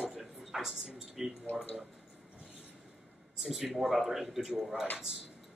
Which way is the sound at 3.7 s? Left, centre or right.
Centre.